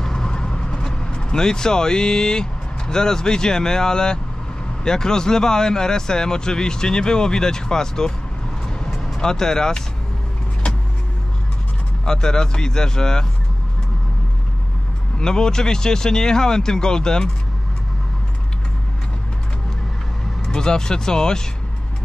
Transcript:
No i co? I zaraz wyjdziemy, ale jak rozlewałem RSM, oczywiście nie było widać chwastów. A teraz widzę, że... No bo oczywiście jeszcze nie jechałem tym Goldem, bo zawsze coś.